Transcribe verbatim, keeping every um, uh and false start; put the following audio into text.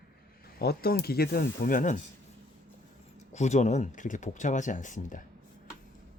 어떤 기계든 보면은 구조는 그렇게 복잡하지 않습니다.